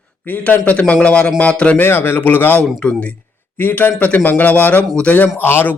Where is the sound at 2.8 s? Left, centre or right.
Centre.